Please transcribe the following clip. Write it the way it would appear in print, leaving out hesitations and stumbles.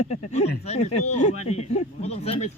บ่ต้องใส่ไม่โทร บ่ต้องใส่ไม่